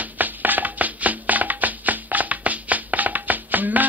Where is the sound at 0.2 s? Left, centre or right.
Right.